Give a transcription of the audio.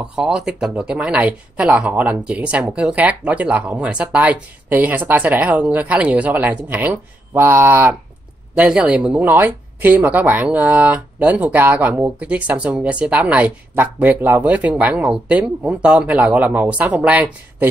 Khó tiếp cận được cái máy này, thế là họ đành chuyển sang một cái hướng khác, đó chính là họ mua hàng xách tay. Thì hàng xách tay sẽ rẻ hơn khá là nhiều so với hàng chính hãng. Và đây là điều mình muốn nói, khi mà các bạn đến Hoka các bạn mua cái chiếc Samsung Galaxy 8 này, đặc biệt là với phiên bản màu tím móng tôm hay là gọi là màu xám phong lan, thì